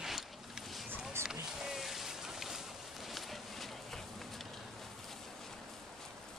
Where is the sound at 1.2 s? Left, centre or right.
Centre.